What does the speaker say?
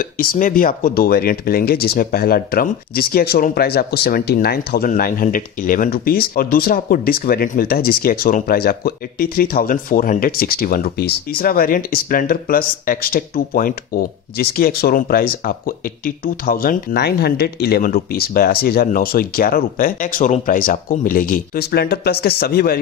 तो इसमें भी आपको दो वेरिएंट मिलेंगे, जिसमें पहला ड्रम जिसकी ex showroom price आपको 79,911 रुपीज और दूसरा आपको डिस्क वेरिएंट मिलता है जिसकी ex showroom price आपको 83,461 रुपीज। तीसरा variant Splendor plus Xtec 2.0 जिसकी ex showroom price आपको 82,911 रुपीज, 82,911 रुपए ex showroom price आपको मिलेगी। तो स्प्लेंडर प्लस के सभी